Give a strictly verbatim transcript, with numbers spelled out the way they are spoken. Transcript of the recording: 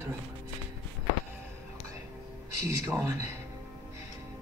Through. Okay. She's gone.